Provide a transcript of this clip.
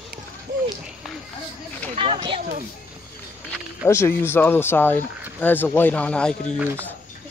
I should use the other side. There's a light on it I could have used.